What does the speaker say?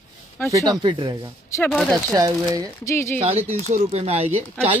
फिटम fit रहेगा। अच्छा, बहुत अच्छा आए हुए है ये। जी। 350 रुपए में आएंगे।